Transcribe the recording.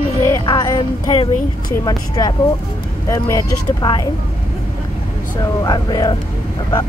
Here at Tenerife to Manchester Airport. We are just departing, so as we are about.